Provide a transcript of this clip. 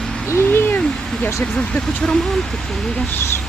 І я ж, як завжди, хочу романтики. Ну я ж.